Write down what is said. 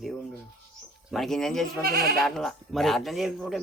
దేవుడు మనకి నేను తెలిసిపోతున్న బ్యాటల బ్యాట తెలిసిపోతే.